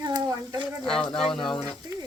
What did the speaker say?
వంటలు కూడా. అవును.